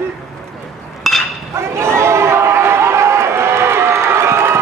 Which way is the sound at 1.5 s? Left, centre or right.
Right.